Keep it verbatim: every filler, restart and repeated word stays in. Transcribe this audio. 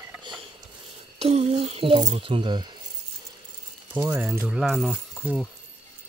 Đâu lúc xuống đời. Bố em đủ la nó khu.